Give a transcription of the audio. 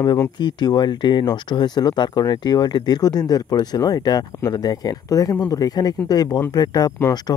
এবং কি টিউবওয়েলটি নষ্ট হয়েছিল, তার কারণে টিউবওয়েলটি দীর্ঘদিন ধরে পড়েছিল, এটা আপনারা দেখেন। তো দেখেন বন্ধুরা, এখানে কিন্তু এই বন প্লেটটা নষ্ট।